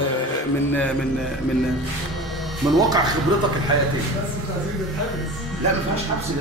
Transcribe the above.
من واقع خبرتك الحياتية. بس مش عايزين نتحبس. لا ما فيهاش حبس.